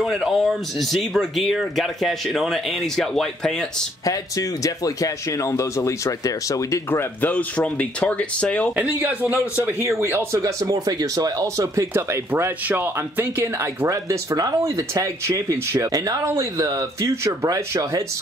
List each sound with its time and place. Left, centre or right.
0.0 s speech: centre
4.0 s a man's voice: left
6.9 s speech: left
8.7 s speech: right
10.3 s speech: right
11.9 s speech: right
13.8 s speech: right
17.1 s speech: right
17.5 s speech: right